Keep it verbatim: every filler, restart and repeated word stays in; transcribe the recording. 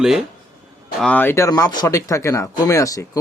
এটার মাপ সঠিক থাকে না, কমে আসে।